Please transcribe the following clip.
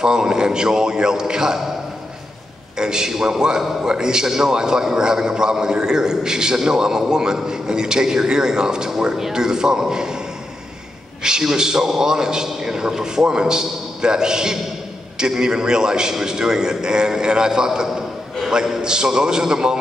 Phone, and Joel yelled, "Cut." And she went, "What? What?" He said, "No, I thought you were having a problem with your earring." She said, "No, I'm a woman, and you take your earring off to do the phone." She was so honest in her performance that he didn't even realize she was doing it. And I thought that, like, so those are the moments.